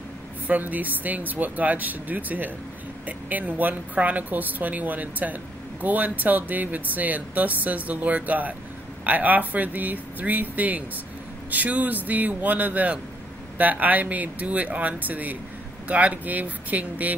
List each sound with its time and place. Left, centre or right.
0.5 s speech: right